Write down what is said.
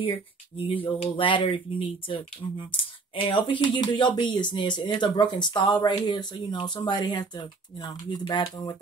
Here, you use your little ladder if you need to. And over here, you do your business. And there's a broken stall right here, so, you know, somebody has to, you know, use the bathroom with.